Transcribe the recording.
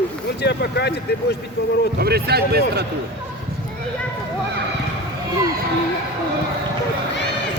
Он тебя покатит, ты будешь бить поворот. Добре, сядь быстро тут.